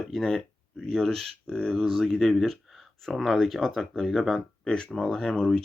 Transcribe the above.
Yine yarış hızlı gidebilir. Sonlardaki ataklarıyla ben 5 numaralı Hammer.